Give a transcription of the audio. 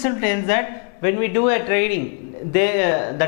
Tells that when we do a trading, the